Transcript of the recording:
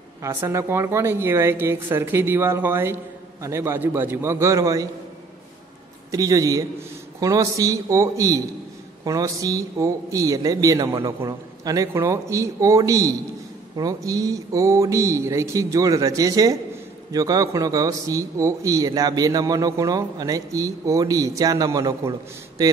આસન્ન કોણ કોને કહેવાય? કે એક સરખી દિવાલ હોય અને બાજુ બાજુમાં ઘર હોય. ત્રીજો જોઈએ, ખૂણો COE, ખૂણો COE એટલે 2 નંબરનો ખૂણો, અને ખૂણો EOD, ખૂણો EOD રૈખિક જોડ રચે છે. જો કયો ખૂણો કયો? COE એટલે આ 2 નંબરનો ખૂણો અને EOD 4 નંબરનો ખૂણો. તો એ